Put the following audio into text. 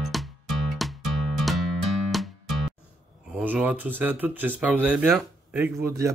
Bonjour à tous et à toutes, j'espère que vous allez bien et que vos